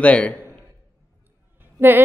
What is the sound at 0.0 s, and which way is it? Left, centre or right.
Speech, centre.